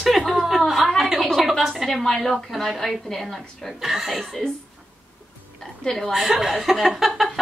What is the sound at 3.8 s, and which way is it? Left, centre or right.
Speech, centre.